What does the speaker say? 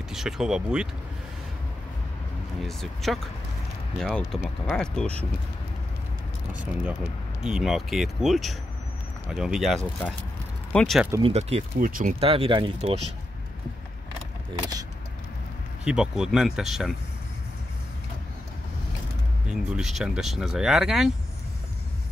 Is, hogy hova bújt. Nézzük csak. Ugye automata váltósunk. Azt mondja, hogy íme a két kulcs. Nagyon vigyázok rá. Concerto, mind a két kulcsunk távirányítós, és hibakódmentesen indul is csendesen ez a járgány.